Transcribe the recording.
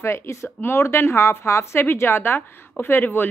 है, इस more than half, half से भी ज़्यादा of a.